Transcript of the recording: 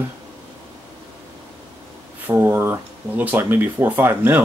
For what looks like maybe 4 or 5 mil.